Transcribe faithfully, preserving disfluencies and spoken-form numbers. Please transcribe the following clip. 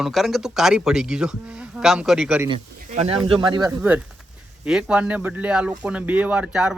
કારણ કે તું કારી પડી ગઈ જો કામ કરી કરીને. અને આમ જો મારી વાત ખબર, એક વારને બદલે આ લોકોને બે વાર, ચાર.